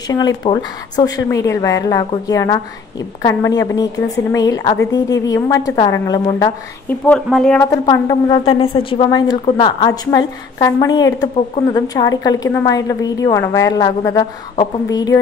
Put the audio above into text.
ദൃശ്യങ്ങൾ ഇപ്പോൾ സോഷ്യൽ മീഡിയയിൽ വൈറലാകുകയാണ്. കൺമണി അഭിനയിക്കുന്ന സിനിമയിൽ അതിഥി രവിയും മറ്റു താരങ്ങളുമുണ്ട്. ഇപ്പോൾ മലയാളത്തിൽ പണ്ട് മുതൽ തന്നെ സജീവമായി നിൽക്കുന്ന അജ്മൽ കൺമണിയെ എടുത്ത് പൊക്കുന്നതും ചാടിക്കളിക്കുന്നതുമായുള്ള വീഡിയോ ആണ് വൈറലാകുന്നത്. ഒപ്പം വീഡിയോ.